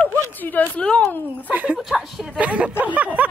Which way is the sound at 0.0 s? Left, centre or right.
Left.